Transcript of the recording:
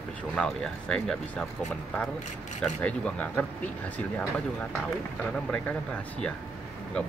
Profesional ya, saya nggak bisa komentar dan saya juga nggak ngerti hasilnya apa, juga nggak tahu karena mereka kan rahasia, nggak.